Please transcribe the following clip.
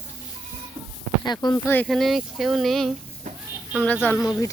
এখন তো এখানে কেউ নেই, আমরা জন্মভিটা।